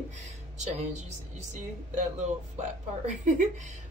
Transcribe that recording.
Change. You see that little flat part?